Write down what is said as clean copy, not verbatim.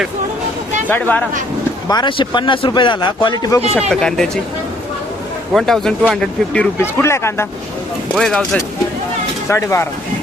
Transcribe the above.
12.5, 1250 रुपये झाला. क्वालिटी बघू शकता कांद्याची. ₹1250. कुठला आहे कांदा? होय गावचा. 12.5.